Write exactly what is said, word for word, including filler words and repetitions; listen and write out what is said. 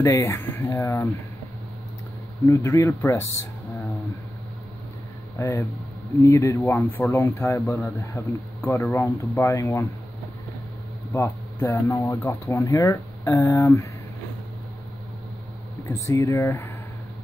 Today, um, new drill press. Um, I needed one for a long time, but I haven't got around to buying one. But uh, now I got one here. Um, you can see there.